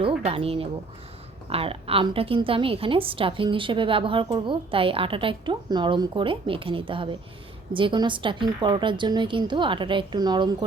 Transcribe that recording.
বানিয়ে নেব। আর আমটা কিন্তু আমি এখানে স্টাফিং হিসেবে ব্যবহার করব, তাই আটাটা একটু নরম করে মেখে নিতে হবে। যে কোনো স্টাফিং পরোটার জন্যই কিন্তু আটাটা একটু নরম করে।